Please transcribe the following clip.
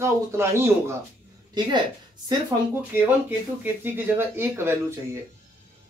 उतना ही होगा, ठीक है। सिर्फ हमको K1 K2 K3 की जगह एक वैल्यू चाहिए।